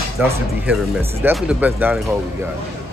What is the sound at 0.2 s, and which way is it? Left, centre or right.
Speech, centre.